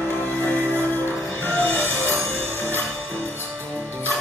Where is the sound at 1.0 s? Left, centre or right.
Left.